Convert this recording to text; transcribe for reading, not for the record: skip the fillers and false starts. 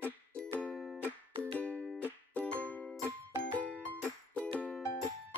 (no speech)